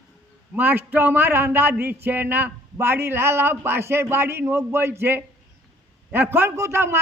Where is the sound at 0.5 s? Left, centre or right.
Right.